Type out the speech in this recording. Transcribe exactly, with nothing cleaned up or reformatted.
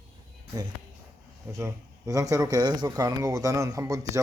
예. 그래서 이 상태로 계속 가는 것보다는 한번 뒤잡.